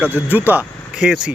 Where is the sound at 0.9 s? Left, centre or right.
Centre.